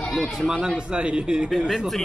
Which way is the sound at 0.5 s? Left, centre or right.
Centre.